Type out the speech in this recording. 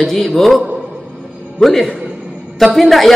Buliah. Tapi ndak.